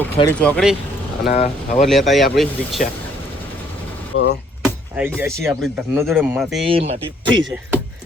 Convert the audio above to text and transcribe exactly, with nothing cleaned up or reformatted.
ખડી ચોકડી અને હવે લેતા આવીએ આપણી રિક્ષા. તો આવી જાય છે આપણી ધનનો જોડે માટી માટી થઈ છે.